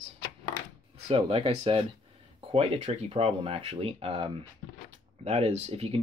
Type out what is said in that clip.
So, like I said, quite a tricky problem actually. That is, if you can